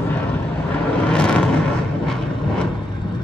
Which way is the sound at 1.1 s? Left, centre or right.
Centre.